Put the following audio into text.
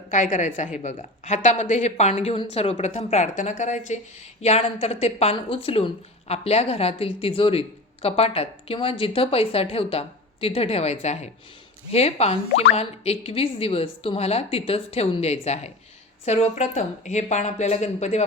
काय करायचं आहे बघा, हातामध्ये हे पान घेऊन सर्वप्रथम प्रार्थना करायचे. यानंतर ते पान उचलून आपल्या घरातील तिजोरीत, कपाटात किंवा जिथं पैसा ठेवता तिथं ठेवायचं आहे. हे पान किमान 21 दिवस तुम्हाला तिथंच ठेवून द्यायचं आहे. सर्वप्रथम हे पान आपल्याला गणपती